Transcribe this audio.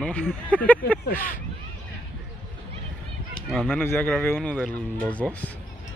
¿No? Al menos ya grabé uno de los dos.